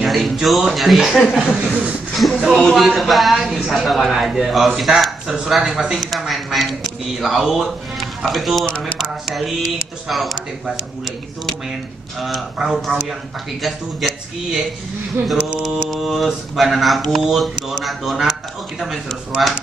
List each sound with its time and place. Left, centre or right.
0.0 s a man's voice: centre
1.7 s a sound: centre
2.1 s speech: centre
8.6 s speech: centre
10.0 s speech: centre
12.2 s speech: centre
15.9 s speech: centre
19.3 s speech: centre